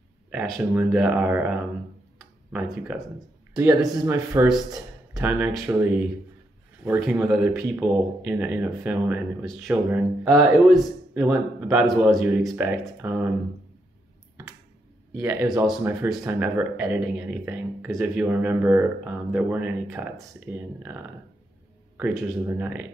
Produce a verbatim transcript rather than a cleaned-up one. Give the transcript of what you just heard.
Ash and Linda are um, my two cousins. So yeah, this is my first time actually working with other people in a, in a film, and it was children. Uh, it was, it went about as well as you would expect. Um, yeah, it was also my first time ever editing anything, 'cause if you'll remember, um, there weren't any cuts in, uh, Creatures of the Night.